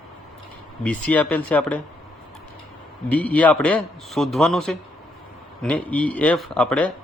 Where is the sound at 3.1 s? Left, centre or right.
Centre.